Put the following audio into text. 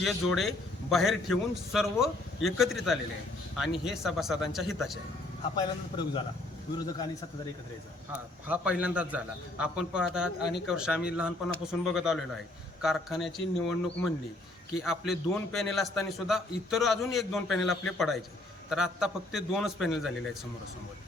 हे जोडे बाहेर ठेवून सर्व एकत्रित आलेले आहेत आणि हे सभासदांच्या हिताचे आहे. हा पहिल्यांदाच प्रयोग झाला विरोधक आणि सत्ताधारी एकत्र यायचा. हा पहिल्यांदाच झाला. आपण पाहत आहात, अनेक वर्ष आम्ही लहानपणापासून बघत आलेलो आहे. कारखान्याची निवडणूक म्हणली की आपले दोन पॅनेल असताना सुद्धा इतर अजून एक दोन पॅनेल आपले पडायचे, तर आत्ता फक्त दोनच पॅनेल झालेले आहेत समोरासमोर.